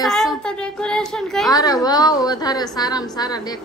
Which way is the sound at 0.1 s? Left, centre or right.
Centre.